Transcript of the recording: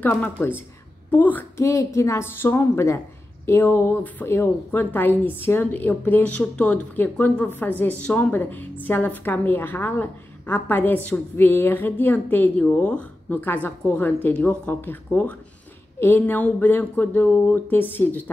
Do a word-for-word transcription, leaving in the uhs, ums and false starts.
Uma coisa, por que que na sombra eu, eu quando tá iniciando, eu preencho todo? Porque quando vou fazer sombra, se ela ficar meia rala, aparece o verde anterior, no caso a cor anterior, qualquer cor, e não o branco do tecido, tá?